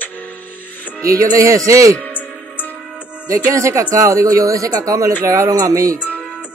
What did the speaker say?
Y yo le dije, sí. ¿De quién es ese cacao? Digo yo, ese cacao me lo entregaron a mí.